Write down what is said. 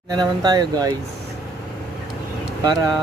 Na naman tayo, guys. Para